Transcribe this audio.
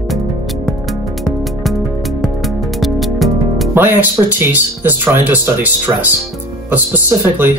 My expertise is trying to study stress, but specifically